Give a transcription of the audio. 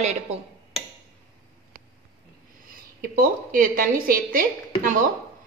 எடுப்போம். இப்போது இது தண்ணி சேர்த்து நம்ம